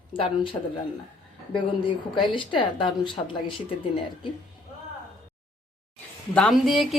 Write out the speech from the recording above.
দারুণ স্বাদের রান্না। বেগুন দিয়ে খোকা ইলিশটা দারুণ স্বাদ লাগে শীতের দিনে আর কি। দাম দিয়ে।